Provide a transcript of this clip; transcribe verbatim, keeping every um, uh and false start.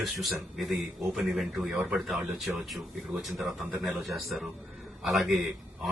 చూశాను. ఇది open event, ఎవరు పడితే వాళ్ళు వచ్చేవచ్చు, ఇక్కడికి వచ్చిన తర్వాత అందరినీ అలో చేస్తారు. అలాగే.